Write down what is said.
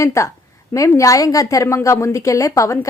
మేం న్యాయంగా ధర్మంగా ముందుకెళ్లే పవన్.